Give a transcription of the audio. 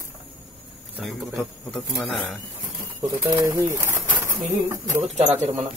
Ini kutut mana? Kutute ini ndok cara mana?